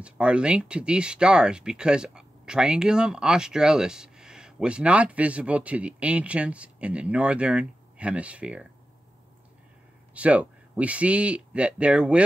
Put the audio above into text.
Are linked to these stars because Triangulum Australis was not visible to the ancients in the northern hemisphere. So we see that there